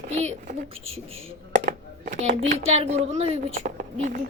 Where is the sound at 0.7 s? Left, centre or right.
Right.